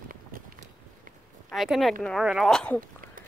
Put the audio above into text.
I can ignore it all.